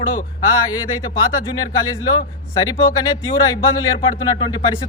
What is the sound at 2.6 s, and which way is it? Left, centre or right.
Speech, centre.